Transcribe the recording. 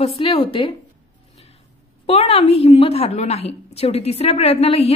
फसले होते, पण आम्ही हिंमत हारलो नाही. शेवटी तिसऱ्या प्रयत्नाला.